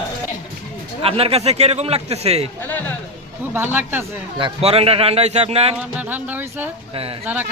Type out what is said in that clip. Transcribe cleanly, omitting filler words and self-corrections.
আপনার কাছে কিরকম লাগতেছে? খুব ভালো লাগতেছে। যাক, পরানটা ঠান্ডা হয়েছে আপনার? ঠান্ডা ঠান্ডা হয়েছে। হ্যাঁ। যারা।